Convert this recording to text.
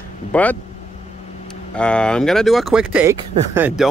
But I'm gonna do a quick take.